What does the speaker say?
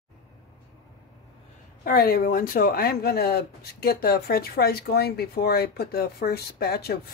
All right, everyone, so I am going to get the French fries going before I put the first batch of